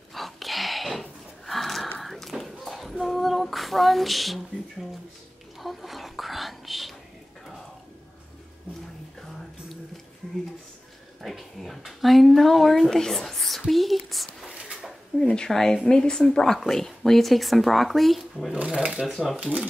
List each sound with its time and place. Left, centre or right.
0.1 s a sound: centre
3.0 s female singing: centre
5.6 s whispering: centre
10.2 s a sound: centre
11.2 s speech: centre
14.5 s a sound: centre
15.2 s speech: centre
18.5 s speech: right
18.9 s speech: centre
19.3 s speech: right